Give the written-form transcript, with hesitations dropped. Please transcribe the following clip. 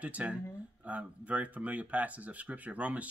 10, very familiar passage of Scripture. Romans